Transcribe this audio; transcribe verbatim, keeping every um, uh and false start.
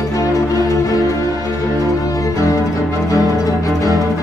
(no speech)